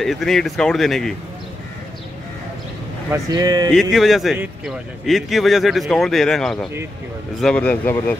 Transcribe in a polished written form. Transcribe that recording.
इतनी डिस्काउंट देने की? बस ये ईद की वजह से, ईद की वजह से डिस्काउंट दे रहे हैं खान साहब। ज़बरदस्त ज़बरदस्त।